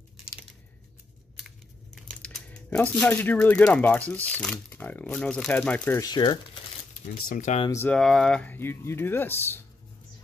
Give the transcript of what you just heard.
You know, sometimes you do really good on boxes, and Lord knows I've had my fair share. And sometimes you do this.